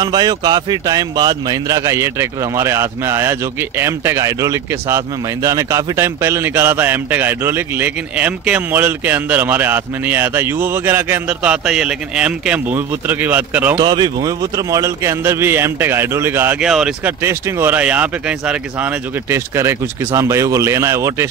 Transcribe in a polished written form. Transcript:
भाइयों, काफी टाइम बाद महिंद्रा का ये ट्रैक्टर हमारे हाथ में आया, जो कि एमटेक हाइड्रोलिक के साथ में महिंद्रा ने काफी टाइम पहले निकाला था एमटेक हाइड्रोलिक, लेकिन MKM model के अंदर हमारे हाथ में नहीं आया था। यूओ वगैरह के अंदर तो आता ही है, लेकिन MKM भूमिपुत्र की बात कर रहा हूँ। तो अभी भूमिपुत्र मॉडल के अंदर भी एमटेक हाइड्रोलिक आ गया और इसका टेस्टिंग हो रहा है। यहाँ पे कई सारे किसान है जो कि टेस्ट कर रहे हैं, कुछ किसान भाइयों को लेना है वो टेस्ट।